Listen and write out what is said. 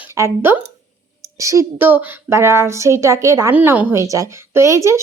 একদম সিদ্ধ বা সেইটাকে রান্নাও হয়ে যায়। তো এই যে।